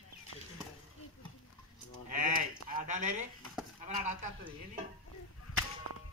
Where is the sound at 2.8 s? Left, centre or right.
Centre.